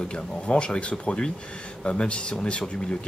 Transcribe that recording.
de gamme. En revanche, avec ce produit, même si on est sur du milieu de